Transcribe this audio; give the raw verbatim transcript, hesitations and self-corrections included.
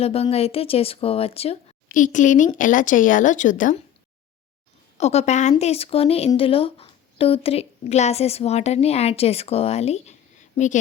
సులభంగా అయితే చేసుకోవచ్చు. ఈ క్లీనింగ్ ఎలా చేయాలో చూద్దాం. ఒక ప్యాన్ తీసుకొని ఇందులో two three glasses వాటర్ని యాడ్ చేసుకోవాలి. మీకు.